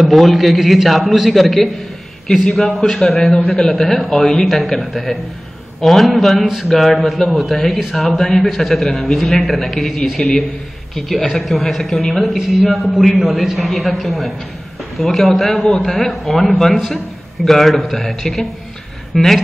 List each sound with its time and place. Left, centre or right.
0.0 s a man's voice: centre